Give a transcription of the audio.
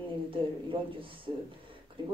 일들, 이런 뉴스, 그리고.